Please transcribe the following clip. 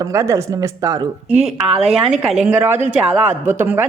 దర్శనమిస్తారు. ఈ ఆలయాన్ని కళింగరాజులు చాలా అద్భుతంగా